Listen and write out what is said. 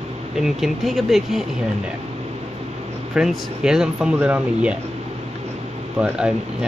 and can take a big hit here and there. Prince, he hasn't fumbled it on me yet, but I